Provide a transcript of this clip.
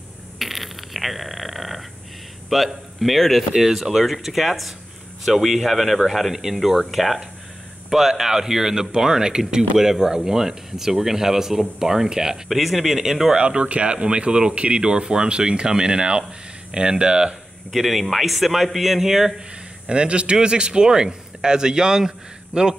But Meredith is allergic to cats, so we haven't ever had an indoor cat. But out here in the barn, I can do whatever I want. And so we're going to have us a little barn cat. But he's going to be an indoor-outdoor cat. We'll make a little kitty door for him so he can come in and out and get any mice that might be in here, and then just do his exploring as a young little